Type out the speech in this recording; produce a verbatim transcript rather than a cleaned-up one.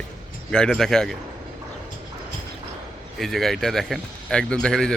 গাড়িটা দেখে আগে। এই যে গাড়িটা দেখেন, একদম দেখেন, এই যে।